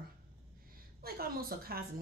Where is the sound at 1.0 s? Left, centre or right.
Right.